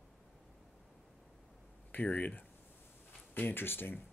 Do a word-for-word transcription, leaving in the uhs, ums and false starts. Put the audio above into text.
Period. Interesting.